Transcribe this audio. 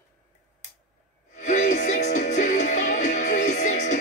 3, 6, 2, 4, 3, 6.